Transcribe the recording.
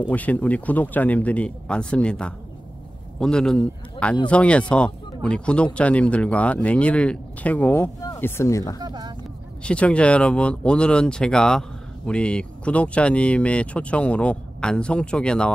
오신 우리 구독자님들이 많습니다. 오늘은 안성에서 우리 구독자님들과 냉이를 캐고 있습니다. 시청자 여러분, 오늘은 제가 우리 구독자님의 초청으로 안성 쪽에 나와.